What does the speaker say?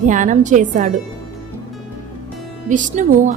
ధ్యానం చేశాడు. విష్ణువు